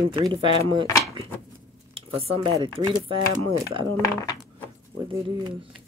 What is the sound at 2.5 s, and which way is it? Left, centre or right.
Speech, right.